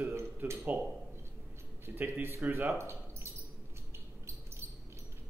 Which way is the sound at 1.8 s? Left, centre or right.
Right.